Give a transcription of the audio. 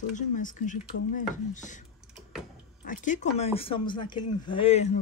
Hoje demais canjicão, né, gente? Aqui, como estamos naquele inverno